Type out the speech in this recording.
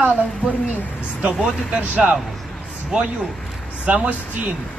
В борні. Здобути державу свою, самостійну.